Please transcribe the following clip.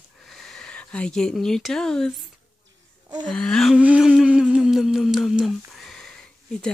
I get in your toes. Nom, nom, nom, nom, nom, nom, nom, nom.